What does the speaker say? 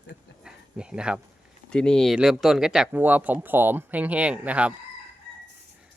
นี่นะครับ ที่นี่เริ่มต้นก็จากวัวผอมๆแห้งๆนะครับ